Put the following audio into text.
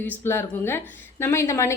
யூஸ்ஃபுல்லாக இருக்குங்க. நம்ம இந்த மணி.